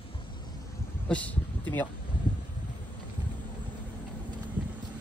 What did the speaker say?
よし、行ってみよう。